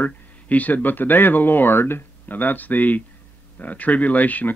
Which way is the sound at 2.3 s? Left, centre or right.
Left.